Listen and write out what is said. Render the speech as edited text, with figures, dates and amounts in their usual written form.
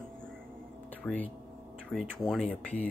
320 a piece.